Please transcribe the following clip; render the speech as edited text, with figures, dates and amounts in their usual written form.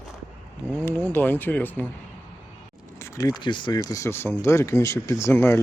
Ну да, интересно. В клітці стоїть ось сандарик, він ще підземелля.